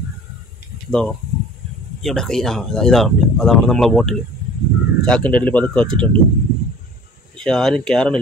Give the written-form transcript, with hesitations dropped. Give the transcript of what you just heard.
ഇതോ ഇവിടെ കൈ, ഇതാണ്, അതാണ് നമ്മളെ ബോട്ടിൽ. ചാക്കിന്റെ അടിയിൽ പതുക്കെ വെച്ചിട്ടുണ്ട്. പക്ഷെ ആരും കയറണില്ല.